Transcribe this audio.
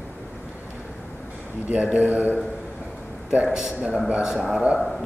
Jadi dia ada teks dalam bahasa Arab.